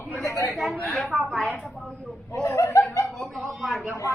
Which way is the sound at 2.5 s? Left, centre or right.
Left.